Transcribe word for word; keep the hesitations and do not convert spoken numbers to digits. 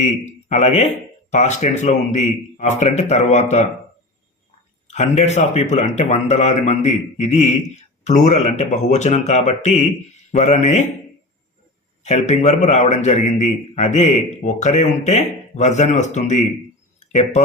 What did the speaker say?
అలాగే పాస్ట్ టెన్స్లో ఉంది. ఆఫ్టర్ అంటే తర్వాత. Hundreds of people అంటే వందలాది మంది. ఇది ప్లూరల్ అంటే బహువచనం కాబట్టి వర్ అనే హెల్పింగ్ వర్బ్ రావడం జరిగింది. అదే ఒక్కరే ఉంటే వజ్ అని వస్తుంది. ఏ.